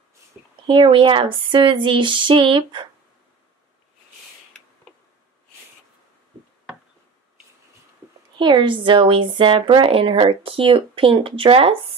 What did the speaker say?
Here we have Susie Sheep. Here's Zoe Zebra in her cute pink dress.